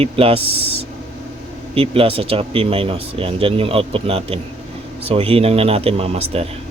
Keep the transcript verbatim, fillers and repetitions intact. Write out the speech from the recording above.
P plus, P plus at saka P minus. Yan, dyan yung output natin. So hinang na natin, mga master.